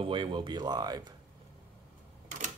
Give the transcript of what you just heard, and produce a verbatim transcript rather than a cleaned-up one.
Will be live.